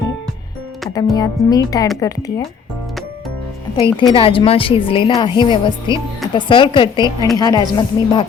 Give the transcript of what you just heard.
आता मी यात मीठ ॲड करते आहे. आता इथे राजमा शिजलेला आहे व्यवस्थित. आता सर्व करते आणि हा राजमा तुम्ही भाकरी.